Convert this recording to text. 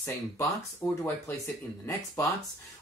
Same box, or do I place it in the next box?